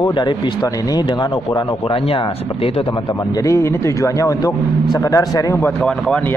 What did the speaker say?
dari piston ini dengan ukuran-ukurannya seperti itu teman-teman. Jadi ini tujuannya untuk sekedar sharing buat kawan-kawan.